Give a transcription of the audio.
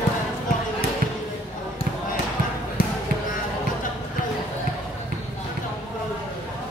តែស្គាល់គេវិញគេមានអីហើយតែគាត់ចាប់ត្រូវ